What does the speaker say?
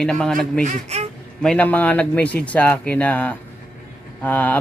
May na mga nag-message sa akin na.